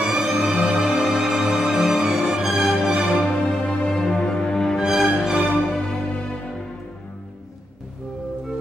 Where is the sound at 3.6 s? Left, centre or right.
Left.